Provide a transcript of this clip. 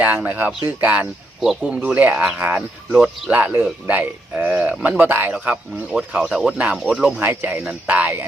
อย่างนะครับ คือการควบคุมดูแลอาหารลดละเลิกได้มันบ่ตายหรอกครับมืออดข้าวถ้าอดน้ำอดลมหายใจนั่นตาย